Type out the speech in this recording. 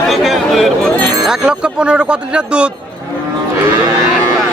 1,15,000। কত লিটার দুধ?